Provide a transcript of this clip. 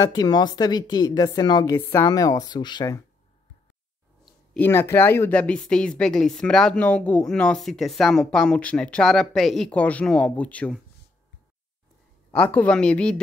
Zatim ostaviti da se noge same osuše. I na kraju, da biste izbegli smrad nogu, nosite samo pamučne čarape i kožnu obuću. Ako vam je video